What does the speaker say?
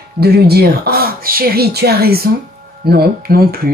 De lui dire « Oh chérie, tu as raison ». Non, non plus.